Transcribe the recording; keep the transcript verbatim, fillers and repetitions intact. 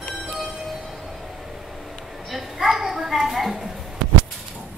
じゅっかいでございます。